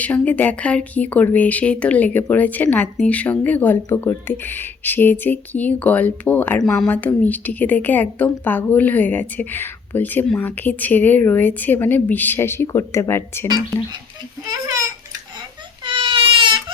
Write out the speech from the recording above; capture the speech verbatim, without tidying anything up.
সঙ্গে দেখা আর কি করবে, এসেই তো লেগে পড়েছে নাতনির সঙ্গে গল্প করতে। সে যে কি গল্প! আর মামা তো মিষ্টিকে দেখে একদম পাগল হয়ে গেছে, বলছে মাকে ছেড়ে রয়েছে, মানে বিশ্বাসই করতে পারছে না।